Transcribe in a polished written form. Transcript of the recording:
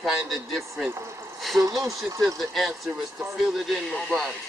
Kinda different. Solution to the answer is to feel it in the rhymes.